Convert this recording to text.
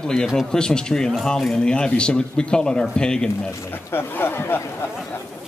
Of Oh Christmas Tree and the Holly and the Ivy, so we call it our pagan medley.